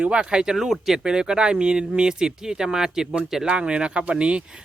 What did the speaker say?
รือว่าใครจะรูด7ไปเลยก็ได้มีสิทธิ์ที่จะมา7บน7ล่างเลยนะครับ วันนี้